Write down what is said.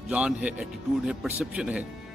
जान है, एटीट्यूड है, परसेप्शन है।